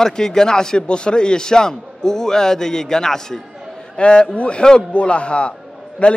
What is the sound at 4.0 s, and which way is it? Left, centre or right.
A man's voice, left.